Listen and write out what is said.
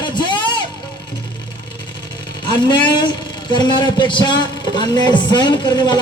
जो अन्याय करणाऱ्यापेक्षा अन्याय सहन करनेवाला।